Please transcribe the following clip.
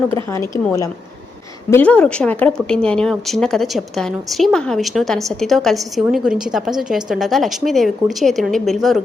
అనుగ్రహానికి మూలం. బిల్వ వృక్షం ఎక్కడ పుట్టింది అని ఒక చిన్న కథ చెప్తాను. శ్రీ మహావిష్ణువు తన సతితో కలిసి శివుని గురించి తపస్సు చేస్తుండగా లక్ష్మీదేవి కుడి చేతి నుండి బిల్వ